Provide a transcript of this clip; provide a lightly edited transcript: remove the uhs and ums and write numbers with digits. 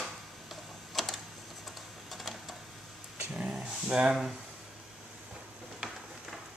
Okay, then.